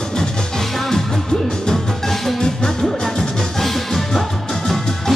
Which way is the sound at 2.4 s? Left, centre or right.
Centre.